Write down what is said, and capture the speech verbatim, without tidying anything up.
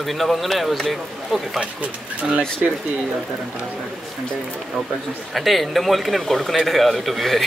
విన్నవంగానే I was like okay fine cool. Next ఇయర్కి వెళ్తారంటారా sir? అంటే అవకాశం అంటే ఎండమోల్కి నేను కొడుకునైతే కాదు, to be very.